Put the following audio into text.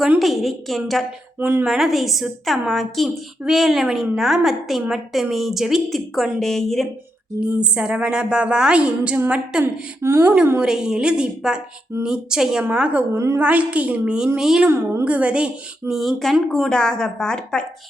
கொண்டு இருக்கின்றாள். உன் மனதை சுத்தமாக்கி வேலவனின் நாமத்தை மட்டுமே ஜெபித்து கொண்டே இரு. நீ சரவணபவா என்று மட்டும் 3 முறை எழுதிப்பார். நிச்சயமாக உன் வாழ்க்கையில் மேன்மேலும் ஓங்குவதை நீ கண்கூடாக பார்ப்பாய்.